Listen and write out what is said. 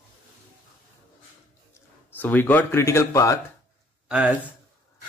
So we got critical path as